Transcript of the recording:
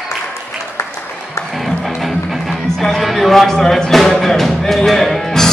This guy's gonna be a rock star. It's you right there. Yeah, yeah.